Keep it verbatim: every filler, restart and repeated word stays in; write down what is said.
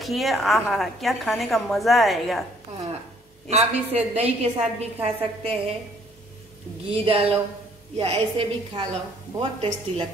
आहा, क्या खाने का मजा आएगा। हाँ, आप इसे दही के साथ भी खा सकते हैं, घी डालो या ऐसे भी खा लो, बहुत टेस्टी लगता है।